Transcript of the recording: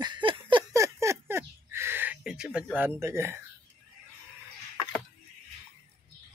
គេច្បាច់បានតិច។